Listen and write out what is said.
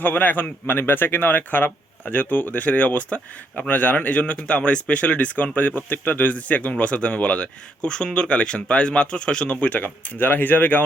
হবে না এখন, মানে বেচা কিনা অনেক খারাপ, যেহেতু দেশের এই অবস্থা আপনারা জানেন, এই জন্য কিন্তু আমরা স্পেশালি ডিসকাউন্ট প্রাইসে প্রত্যেকটা ড্রেস দিচ্ছি, একদম লসের দামে বলা যায়। খুব সুন্দর কালেকশন, প্রাইস মাত্র 690 টাকা। যারা হিজাবে গাউন।